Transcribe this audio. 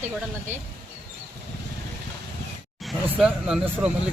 ಗೌಡನದ್ದೆ. ನಮಸ್ತೆ, ನನ್ನ ಹೆಸರು.